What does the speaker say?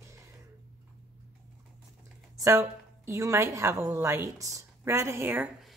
So you might have a light red hair.